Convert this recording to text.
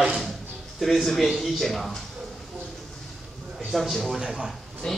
这边是变1减 r。哎，这样写会不会太快？